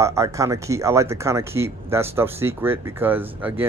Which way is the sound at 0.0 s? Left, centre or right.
Centre.